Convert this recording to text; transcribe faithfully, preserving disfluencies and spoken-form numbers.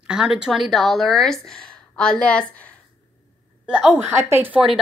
a hundred twenty dollars uh, less. Oh, I paid forty.